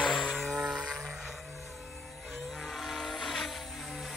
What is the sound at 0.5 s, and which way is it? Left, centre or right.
Vehicle, centre.